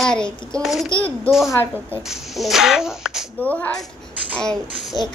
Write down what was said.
रही थी कि मुर्गी के दो हार्ट होते हैं, यानी दो हार्ट एंड एक।